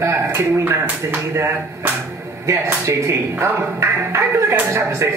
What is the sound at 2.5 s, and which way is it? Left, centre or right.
A man's voice, right.